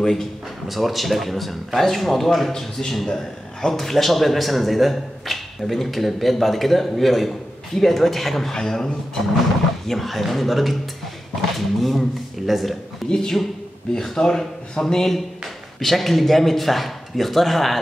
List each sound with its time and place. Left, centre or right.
0.0 s speech: centre
0.7 s a man's voice: centre
13.1 s a man's voice: centre